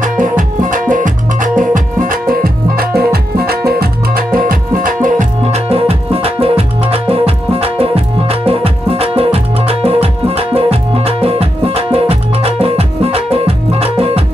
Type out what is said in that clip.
(no speech)